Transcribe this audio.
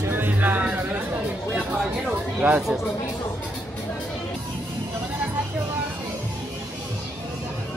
Gracias.